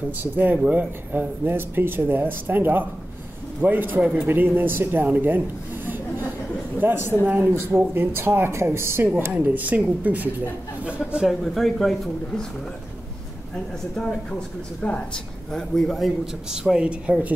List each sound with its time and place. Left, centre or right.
0.2 s speech: right
5.9 s chuckle: right
6.8 s speech: right
9.3 s speech: right
11.0 s speech: centre
14.8 s a woman's voice: left
15.5 s speech: centre
16.7 s a woman's voice: centre